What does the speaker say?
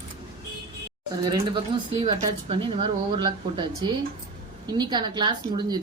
பாருங்க, ரெண்டு பக்கமும் ஸ்லீவ் அட்டாச் பண்ணி இந்த மாதிரி ஓவர்லாக் போட்டாச்சு. இன்னைக்கான கிளாஸ் முடிஞ்சிருச்சு.